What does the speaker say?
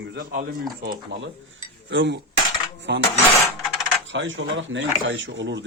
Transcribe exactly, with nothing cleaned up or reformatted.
Güzel alüminyum soğutmalı. Ön fan kayış olarak neyin kayışı olur?